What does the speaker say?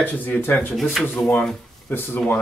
Catches the attention. This is the one. This is the one.